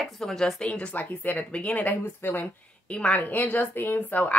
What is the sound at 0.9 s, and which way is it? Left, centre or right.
Speech, left.